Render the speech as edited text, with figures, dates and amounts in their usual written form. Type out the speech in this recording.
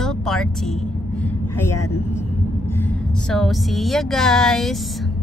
Party. Ayan. So, see ya guys.